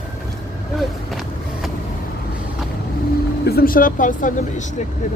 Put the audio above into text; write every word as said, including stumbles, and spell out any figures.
Evet. Üzüm şarap parselleme işlekleri.